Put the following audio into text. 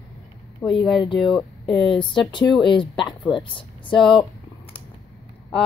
What you gotta do is, step 2 is backflips. So,